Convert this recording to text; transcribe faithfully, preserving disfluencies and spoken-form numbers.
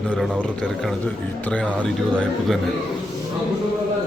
അവരുടെ തിരക്കാണിത്. ഇത്രയും ആറ് ഇരുപതായപ്പോൾ തന്നെ.